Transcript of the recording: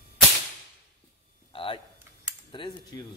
Ai, 13 tiros.